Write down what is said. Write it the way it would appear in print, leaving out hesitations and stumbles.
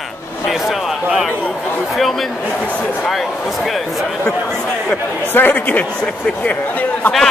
Be a sellout. All right, we filming? All right, what's good, son? Say it again. Say it again. Nah.